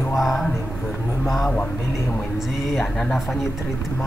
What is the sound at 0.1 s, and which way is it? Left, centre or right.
Speech, centre.